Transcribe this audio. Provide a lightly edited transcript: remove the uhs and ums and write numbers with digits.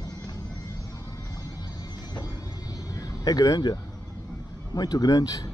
É grande, ó. Muito grande.